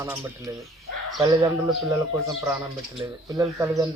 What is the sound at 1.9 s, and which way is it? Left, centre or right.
Speech, centre.